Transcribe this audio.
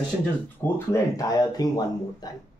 Just go through the entire thing one more time.